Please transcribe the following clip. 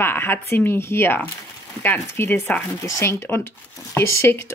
Hat sie mir hier ganz viele Sachen geschenkt und geschickt.